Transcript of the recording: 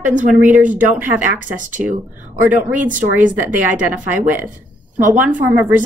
Happens when readers don't have access to or don't read stories that they identify with? Well, one form of